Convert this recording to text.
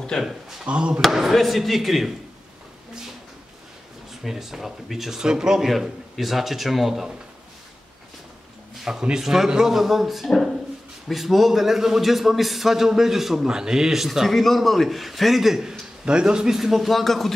Tebe. Alo bre. Sve si ti kriv. Smiri se, brate, bit će sve Što je problem? Vjeruj mi. Izaći ćemo odavde. Ako nismo... Što je problem, momci? Mi smo ovde, ne znamo gdje smo, mi se svađamo međusobno. Ma ništa. Jeste vi normalni? Feride, daj da osmislimo plan kako da